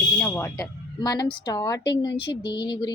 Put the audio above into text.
Water. మనం starting నుంచి దీని గురించి.